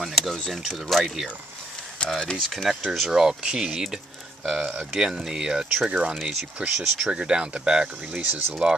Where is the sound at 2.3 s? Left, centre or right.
Centre; by 6.7 s right.